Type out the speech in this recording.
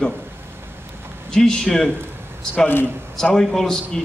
Dziś w skali całej Polski.